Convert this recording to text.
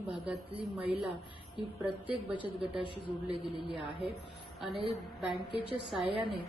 भागातली महिला ही प्रत्येक बचत गटाशी जोडली गेलेली आहे आणि बँकेच्या साहाय्याने.